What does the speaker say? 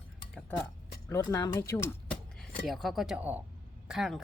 แล้วก็รดน้ำให้ชุ่ม เดี๋ยวเขาก็จะออกข้าง